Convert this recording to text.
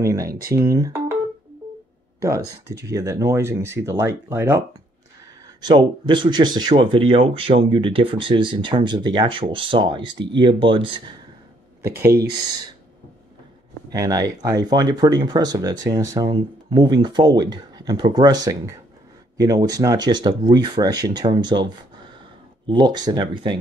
2019 does. Did you hear that noise? And you see the light light up? So this was just a short video showing you the differences in terms of the actual size, the earbuds, the case, and I find it pretty impressive that Samsung moving forward and progressing. You know, it's not just a refresh in terms of looks and everything.